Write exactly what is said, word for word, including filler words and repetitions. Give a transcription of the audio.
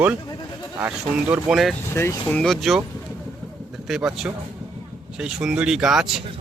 আর সুন্দরবনের সেই সৌন্দর্য দেখতেই পাচ্ছ, সেই সুন্দরী গাছ।